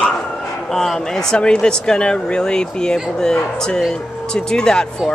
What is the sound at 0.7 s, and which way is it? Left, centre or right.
Speech, centre.